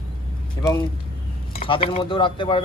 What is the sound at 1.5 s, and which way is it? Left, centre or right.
Speech, centre.